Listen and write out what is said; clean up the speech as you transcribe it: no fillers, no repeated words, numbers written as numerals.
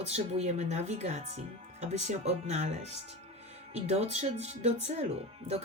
Potrzebujemy nawigacji, aby się odnaleźć i dotrzeć do celu, do